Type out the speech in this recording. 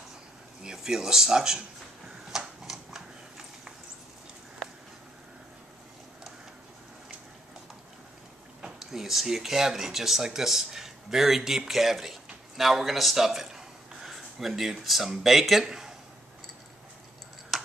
You feel the suction. You see a cavity just like this, very deep cavity. Now we're going to stuff it. We're going to do some bacon.